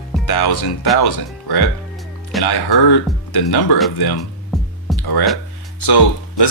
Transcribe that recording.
Thousand, thousand, right? And I heard the number of them, all right? So let's